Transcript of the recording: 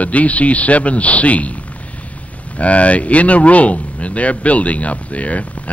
DC-7C in a room in their building up there.